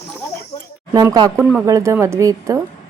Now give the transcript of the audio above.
ನಮ್ಮ ಕಾಕುನ ಮಗಳದ ಮದ್ವೆ ಇತ್ತು.